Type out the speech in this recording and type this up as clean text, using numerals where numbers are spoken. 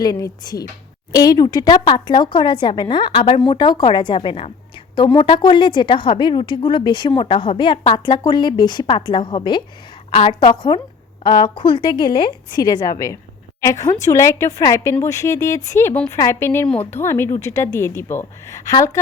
নিচ্ছি। এই রুটিটা পাতলাও করা যাবে না, আবার মোটাও করা যাবে না। তো মোটা করলে যেটা হবে, রুটিগুলো বেশি মোটা হবে, আর পাতলা করলে বেশি পাতলা হবে, আর তখন খুলতে গেলে ছিঁড়ে যাবে। এখন চুলায় একটা ফ্রাই প্যান বসিয়ে দিয়েছি এবং ফ্রাই প্যানের মধ্যেও আমি রুটিটা দিয়ে দিব। হালকা।